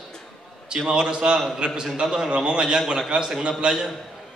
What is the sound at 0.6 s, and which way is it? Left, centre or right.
A man's voice, right.